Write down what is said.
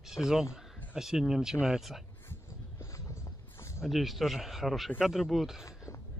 Сезон осенний начинается. Надеюсь, тоже хорошие кадры будут.